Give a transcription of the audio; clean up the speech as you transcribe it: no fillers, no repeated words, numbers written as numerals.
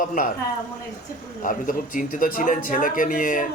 আপনার? হ্যাঁ, মনের ইচ্ছে পূর্ণ। আপনি তো খুব চিন্তিত ছিলেন ছেলেকে নিয়ে।